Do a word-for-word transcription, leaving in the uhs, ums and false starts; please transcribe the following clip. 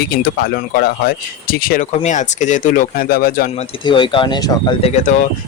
কিন্তু পালন করা হয়। ঠিক সেরকমই আজকে যেহেতু লোকনাথ বাবার জন্মতিথি, ওই কারণে সকাল থেকে তো।